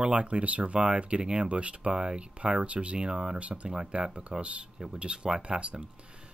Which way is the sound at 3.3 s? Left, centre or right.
Right.